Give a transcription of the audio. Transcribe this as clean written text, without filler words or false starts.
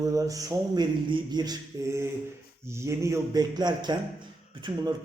Son verildiği bir yeni yıl beklerken bütün bunları